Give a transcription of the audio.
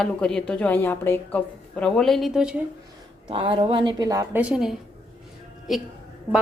ચાલુ કરીએ. તો જો અહીંયા આપણે એક કપ રવો લઈ લીધો છે. તો આ રવાને પહેલાં આપણે છે ને એક